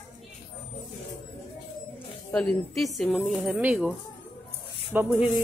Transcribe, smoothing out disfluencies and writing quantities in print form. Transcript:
Calientísimo, amigas y amigos. Vamos a ir.